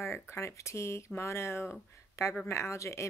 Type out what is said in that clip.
Chronic fatigue, mono, fibromyalgia,